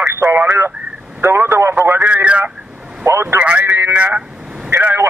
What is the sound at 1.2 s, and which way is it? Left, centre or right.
Vehicle, right.